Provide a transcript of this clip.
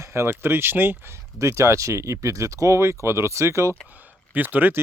Електричний, дитячий і підлітковий квадроцикл 1,5.